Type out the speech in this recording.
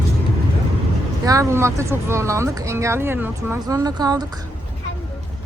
Yer bulmakta çok zorlandık. Engelli yerine oturmak zorunda kaldık.